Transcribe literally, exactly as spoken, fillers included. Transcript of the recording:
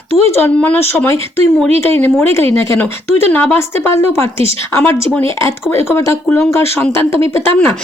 তুই জন্মানোর সময় তুই মরিয়ে গেলি না, মরে গেলি না কেন? তুই তো না বাঁচতে পারলেও পারতিস, আমার জীবনে এত এরকম একটা কুলঙ্গার সন্তান তো আমি পেতাম না।